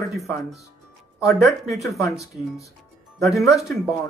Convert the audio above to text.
Funds are debt mutual fund schemes that invest in bonds.